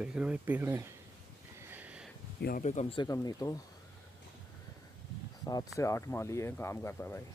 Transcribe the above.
देख रहे हो भाई पेड़ है यहाँ पे, कम से कम नहीं तो 7 से 8 माली है काम करता है भाई।